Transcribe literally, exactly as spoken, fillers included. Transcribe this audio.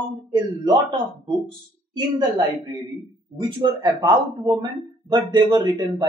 A lot of books in the library which were about women, but they were written by